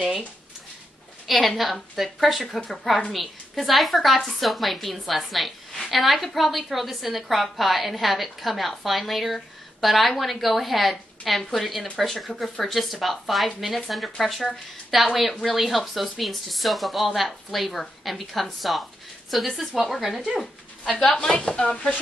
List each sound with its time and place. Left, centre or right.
1.2 s a woman's voice: centre
21.0 s speech: centre